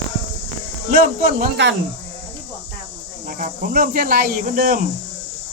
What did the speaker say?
เริ่มต้นเหมือนกัน นะครับ ผมเริ่มเส้นลายอีกเหมือนเดิม